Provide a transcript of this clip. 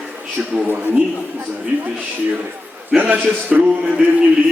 щоб у вогні зоріти щиро. Неначе струни дивні.